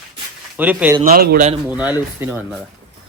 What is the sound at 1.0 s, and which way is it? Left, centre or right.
Speech, right.